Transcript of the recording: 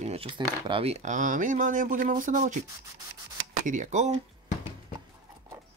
Uvidíme, čo s tým spraví a minimálne budeme musieť naločiť. Kyriakov.